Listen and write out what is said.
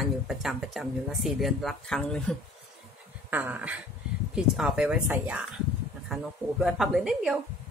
อยู่ประจำอยู่ละ4 เดือนรับครั้งหนึ่ง พี่จะเอาไปไว้ใส่ยานะคะน้องปูด้วยพับเลยนิดเดียว